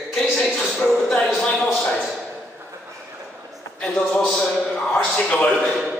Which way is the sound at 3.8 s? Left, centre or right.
Left.